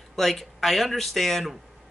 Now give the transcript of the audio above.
Like, I understand.